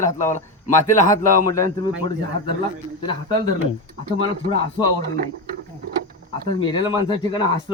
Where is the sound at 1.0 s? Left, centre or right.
Centre.